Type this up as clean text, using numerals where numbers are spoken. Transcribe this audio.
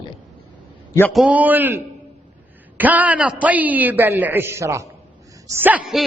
يقول: كان طيب العشرة سهل.